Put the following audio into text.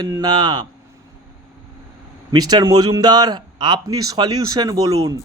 না। মিস্টার মজুমদার, আপনি সলিউশন বলুন।